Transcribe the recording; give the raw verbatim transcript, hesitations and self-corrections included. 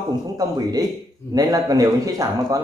Cũng không cầm ví đi, nên là nếu khi sáng mà con.